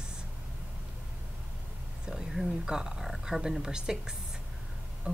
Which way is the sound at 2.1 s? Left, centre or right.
Centre.